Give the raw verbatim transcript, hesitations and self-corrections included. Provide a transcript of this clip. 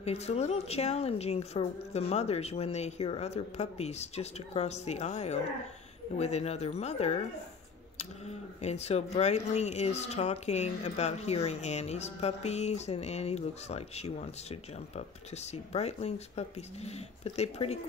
It's a little challenging for the mothers when they hear other puppies just across the aisle with another mother. And so Breitling is talking about hearing Annie's puppies, and Annie looks like she wants to jump up to see Breitling's puppies, but they pretty